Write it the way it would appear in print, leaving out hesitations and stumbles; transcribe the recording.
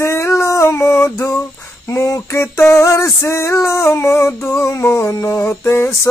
ছিল মধু, মুখে তার ছিল মধু, মনতে।